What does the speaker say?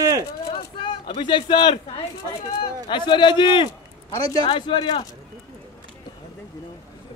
Abhishek sir, Aishwarya ji, Aishwarya.